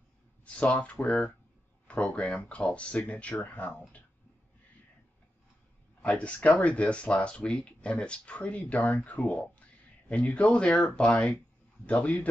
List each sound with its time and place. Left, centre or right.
0.5 s speech: left
6.0 s speech: left